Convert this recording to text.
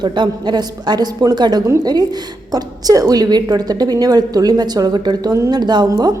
കേട്ടോ. അര സ്പൂൺ കടുകും ഒരു കുറച്ച് ഉലുവ ഇട്ട് കൊടുത്തിട്ട് പിന്നെ വെളുത്തുള്ളി പച്ചമുളക് ഇട്ട് കൊടുത്ത് ഒന്ന് ഇതാവുമ്പോൾ.